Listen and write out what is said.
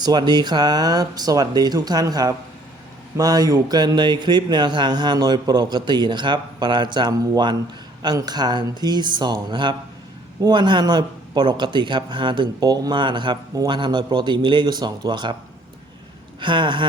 สวัสดีครับ สวัสดีทุกท่านครับ มาอยู่กันในคลิปแนวทางฮานอยปกตินะครับ ประจำวันอังคารที่ 2 นะครับ เมื่อวานฮานอยปกติครับฮาตึงโป๊ะมากนะครับ เมื่อวานฮานอยปกติมีเลขอยู่ 2 ตัวครับ 5 5